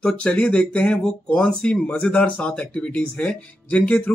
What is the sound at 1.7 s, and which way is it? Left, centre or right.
Speech, left.